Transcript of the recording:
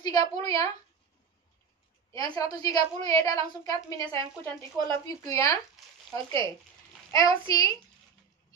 30 ya. Yang 130 ya, udah langsung ke admin ya sayangku, cantikku, love you ya. Oke. LC.